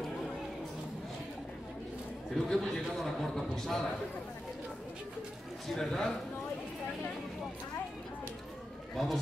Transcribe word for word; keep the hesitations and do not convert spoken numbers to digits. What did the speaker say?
Creo que hemos llegado a la cuarta posada. ¿Sí, verdad? Vamos.